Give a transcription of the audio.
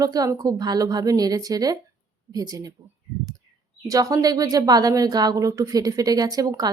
আমি খুব ভালোভাবে নেড়ে চেড়ে ভেজে নেব। যখন দেখবে যে বাদামের গাগুলো একটু ফেটে ফেটে গেছে এবং